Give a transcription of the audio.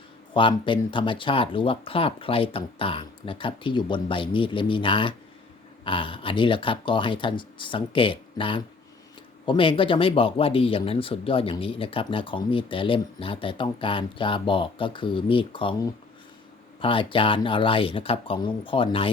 ความเป็นธรรมชาติหรือว่าคราบใครต่างๆนะครับที่อยู่บนใบมีดเล่มนี้นะ อันนี้แหละครับก็ให้ท่านสังเกตนะ ผมเองก็จะไม่บอกว่าดีอย่างนั้นสุดยอดอย่างนี้นะครับนะของมีดแต่เล่มนะแต่ต้องการจะบอกก็คือมีดของ พระอาจารย์อะไรนะครับของหลวงพ่อไหน